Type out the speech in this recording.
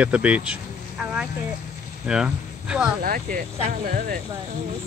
At the beach? I like it. Yeah? Well, I like it. I love it. But.